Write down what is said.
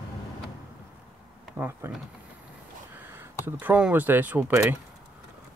Nothing. So the problem with this will be